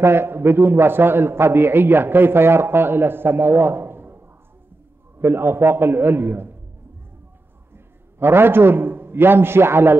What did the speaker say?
بدون وسائل طبيعية كيف يرقى إلى السماوات في الآفاق العليا؟ رجل يمشي على.